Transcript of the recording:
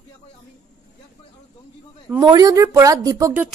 মৰিয়নিৰ পৰা দীপক দত্ত।